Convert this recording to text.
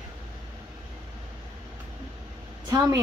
Tell me.